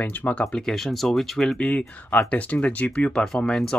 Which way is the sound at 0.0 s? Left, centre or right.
Left.